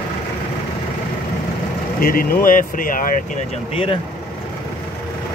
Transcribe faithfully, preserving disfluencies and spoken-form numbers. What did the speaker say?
Ele não é freio a ar aqui na dianteira.